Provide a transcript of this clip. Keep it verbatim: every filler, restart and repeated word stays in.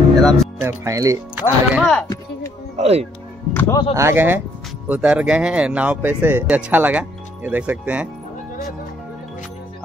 एकदम फाइनली आ गए हैं, आ गए हैं, उतर गए हैं नाव पे से। अच्छा लगा, ये देख सकते हैं।